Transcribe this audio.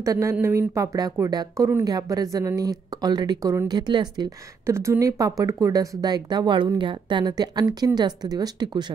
तर नवीन पापड्या कुरड्या करून घ्या. बरेच जणांनी हे ऑलरेडी करून घेतले असतील, तर जुने पापड कुरड्यासुद्धा एकदा वाळून घ्या, त्यानं ते आणखीन जास्त दिवस टिकू शकतात.